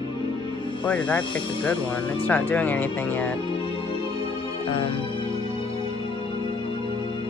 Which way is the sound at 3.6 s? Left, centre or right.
Centre.